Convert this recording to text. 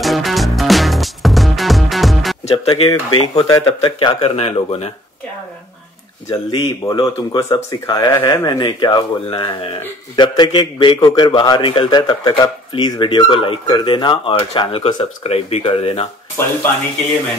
जब तक ये बेक होता है तब तक क्या करना है लोगों ने? क्या करना है? जल्दी बोलो, तुमको सब सिखाया है मैंने क्या बोलना है। जब तक एक बेक होकर बाहर निकलता है तब तक आप प्लीज वीडियो को लाइक कर देना और चैनल को सब्सक्राइब भी कर देना। फल पाने के लिए।